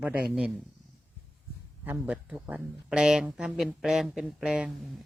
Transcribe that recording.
บ่ได้เน้น ทำเบิดทุกวัน แปลงทำเป็นแปลงเป็นแปลง